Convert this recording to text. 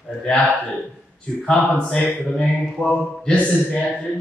Adapted to compensate for the main, quote, disadvantage.